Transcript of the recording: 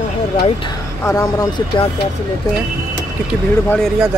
है राइट, आराम आराम से प्यार प्यार से लेते हैं क्योंकि भीड़ भाड़ एरिया।